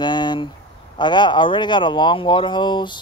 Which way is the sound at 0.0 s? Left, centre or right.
Centre.